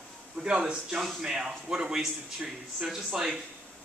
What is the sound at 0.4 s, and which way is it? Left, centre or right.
A man's voice, centre.